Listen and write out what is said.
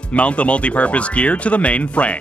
Mount the multi-purpose gear to the main frame.